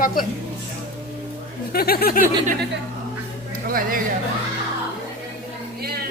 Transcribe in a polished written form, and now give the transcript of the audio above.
Chocolate. Okay, there you go.